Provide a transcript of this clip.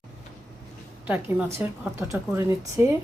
টাকি মাছের ভর্তাটা করে নিচ্ছি।